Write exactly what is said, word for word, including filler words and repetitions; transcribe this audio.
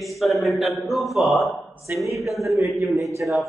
Experimental proof for semi-conservative nature of.